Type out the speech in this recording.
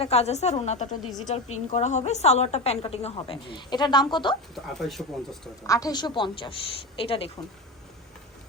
কাজ আছে, আর ওনাটা ডিজিটাল প্রিন্ট করা হবে, সালোয়ারটা প্যান কাটিং হবে। এটার দাম কত? এটা 2850 টাকা। 2850। এটা দেখুন।